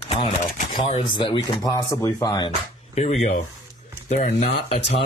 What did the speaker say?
I don't know, cards that we can possibly find. Here we go. There are not a ton.